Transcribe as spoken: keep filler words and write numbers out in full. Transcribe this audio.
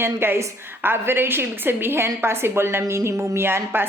Yan guys. Average, ibig sabihin, possible na minimum yan.